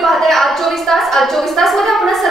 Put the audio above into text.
पाहताय आज 24 तास. आज 24 तास मध्ये आपणा.